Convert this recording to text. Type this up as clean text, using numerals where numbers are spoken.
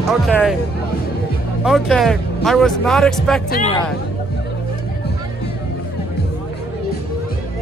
Okay. Okay, I was not expecting that.